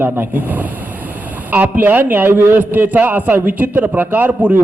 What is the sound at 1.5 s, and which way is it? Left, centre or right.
A man's voice, right.